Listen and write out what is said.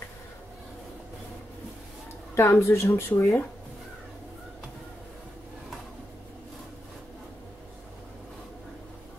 دا امزجهم شوية.